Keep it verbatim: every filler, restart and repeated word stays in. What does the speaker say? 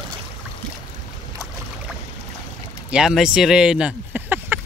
Yan, may sirena.